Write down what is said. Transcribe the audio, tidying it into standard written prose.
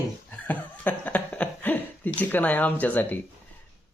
ती चिकन आहे आमच्यासाठी.